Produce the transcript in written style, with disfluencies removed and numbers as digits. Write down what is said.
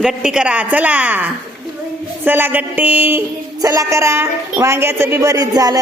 गट्टी करा, चला चला गट्टी, चला करा. वांग्याचं बी भरीत झालं.